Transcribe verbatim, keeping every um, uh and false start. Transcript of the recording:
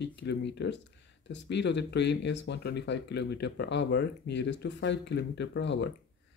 Kilometers. The speed of the train is one twenty-five kilometers per hour, nearest to five kilometers per hour.